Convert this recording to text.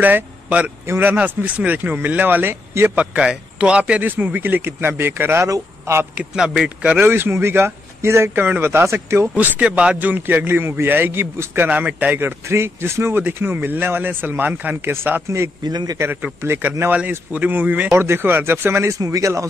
है, पर इमरान हाशमी इसमें देखने को मिलने वाले हैं, ये पक्का है। तो आप यार इस मूवी के लिए कितना बेकरार हो, आप कितना वेट कर रहे हो इस मूवी का, ये जाकर कमेंट बता सकते हो। उसके बाद जो उनकी अगली मूवी आएगी उसका नाम है टाइगर 3, जिसमें वो देखने को मिलने वाले हैं सलमान खान के साथ में एक विलन का कैरेक्टर प्ले करने वाले हैं इस पूरी मूवी में। और देखो यार, जब से मैंने इस मूवी का